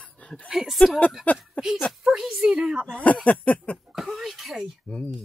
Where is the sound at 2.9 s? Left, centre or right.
Left.